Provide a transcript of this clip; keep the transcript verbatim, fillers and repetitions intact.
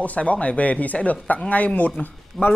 Mẫu Cyborg này về thì sẽ được tặng ngay một ba lô.